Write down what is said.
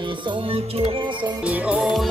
សូមជួងសូមអូន។